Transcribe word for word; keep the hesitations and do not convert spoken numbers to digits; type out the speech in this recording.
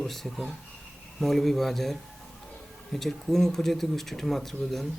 অবস্থিত? মৌলভীবাজার। নিচের কোন উপজাতি গোষ্ঠীটি মাতৃপ্রধান?